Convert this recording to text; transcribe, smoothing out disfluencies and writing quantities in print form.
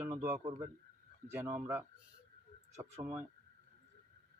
জন্য দোয়া করবেন যেন আমরা সবসময়।